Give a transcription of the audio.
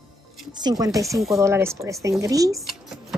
55 dólares por este en gris.